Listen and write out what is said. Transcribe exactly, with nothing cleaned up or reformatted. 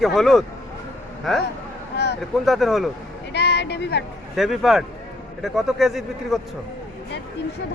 কি হলুদ? হ্যাঁ, এটা কোন জাতের হলুদ? এটা ডেবি পাট। দেবী পাট। এটা কত কেজি বিক্রি করছো? এটা তিনশো।